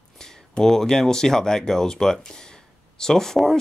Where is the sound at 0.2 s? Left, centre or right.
Centre.